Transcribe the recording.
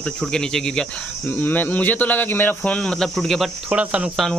तो छूट के नीचे गिर गया। मुझे तो लगा कि मेरा फ़ोन मतलब टूट गया, बट थोड़ा सा नुकसान हुआ।